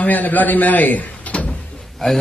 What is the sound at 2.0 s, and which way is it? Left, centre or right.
Speech, centre.